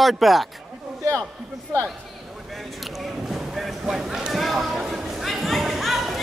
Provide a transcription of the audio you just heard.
Guard back. Keep him down. Keep him flat.